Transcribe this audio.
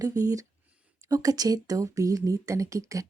వీర్. ఒక చేత్తో వీర్ని తనకి.